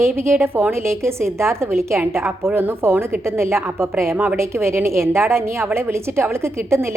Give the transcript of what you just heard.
ദേവികയുടെ ഫോണിലേക്ക് സിദ്ധാർത്ഥ് വിളിക്കാനുണ്ട്. അപ്പോഴൊന്നും ഫോണ് കിട്ടുന്നില്ല. അപ്പോൾ പ്രേമ അവിടേക്ക് വരികയാണ്. എന്താടാ നീ അവളെ വിളിച്ചിട്ട് അവൾക്ക് കിട്ടുന്നില്ല?